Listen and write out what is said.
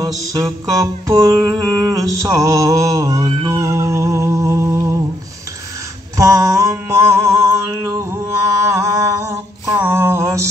का पुरसा लो, पामाल हुआ।